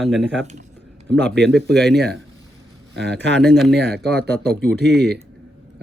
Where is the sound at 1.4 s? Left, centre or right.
Right.